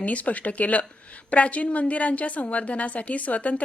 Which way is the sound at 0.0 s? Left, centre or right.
Left.